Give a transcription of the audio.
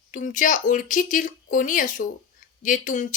तुमच्या ओळखीतील कोणी असो, जे तुमच्या.